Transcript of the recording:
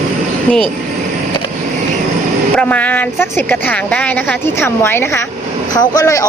นี่ ประมาณสัก10กระถางได้นะคะ ที่ทำไว้นะคะเขาก็เลยอ